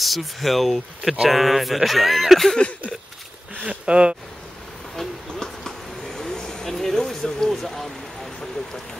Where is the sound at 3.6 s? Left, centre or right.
Right.